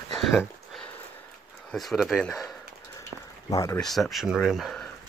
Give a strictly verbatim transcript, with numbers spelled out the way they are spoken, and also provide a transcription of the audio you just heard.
This would have been like the reception room.